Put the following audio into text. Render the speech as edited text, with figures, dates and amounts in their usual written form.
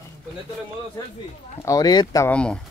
Ponételo en modo selfie. Ahorita vamos.